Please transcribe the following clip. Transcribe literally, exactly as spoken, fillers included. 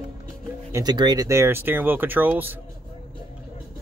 Integrated there steering wheel controls.